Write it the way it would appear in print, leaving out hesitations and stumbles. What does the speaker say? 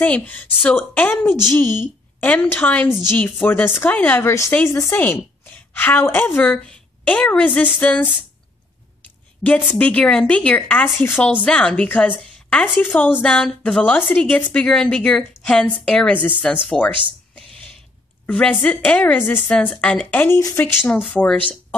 Same. So mg, m times g for the skydiver stays the same. However, air resistance gets bigger and bigger as he falls down, because as he falls down, the velocity gets bigger and bigger, hence air resistance force. Air resistance and any frictional force.